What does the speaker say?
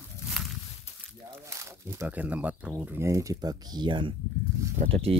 Ini bagian tempat berwudunya, ini di bagian berada di